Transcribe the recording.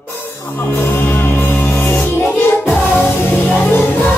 好きでギュッと好きがずっと。